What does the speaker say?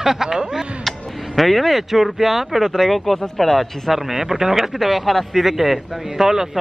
Me vine medio churpia, pero traigo cosas para hechizarme, ¿eh? Porque no crees que te voy a dejar así de que todos los